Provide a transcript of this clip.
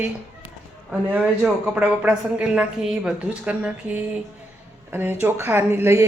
અને હવે જો કપડાં બપડા સંકેલ નાખી, બધું જ કરી નાખી અને ચોખાની લઈ.